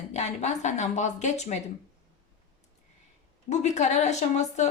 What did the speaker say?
Yani ben senden vazgeçmedim. Bu bir karar aşaması.